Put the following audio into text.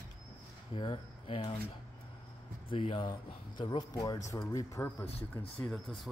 Here, and the roof boards were repurposed. You can see that this